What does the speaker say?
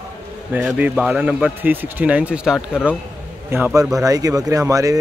मैं अभी बाड़ा नंबर 369 से स्टार्ट कर रहा हूँ। यहाँ पर भराई के बकरे हमारे।